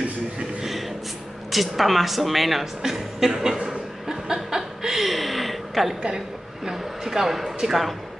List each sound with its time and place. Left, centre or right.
0.6 s a sound: centre
1.5 s speech: centre
4.1 s chuckle: centre
6.0 s speech: centre